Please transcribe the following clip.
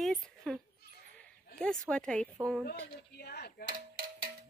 Guess what I found?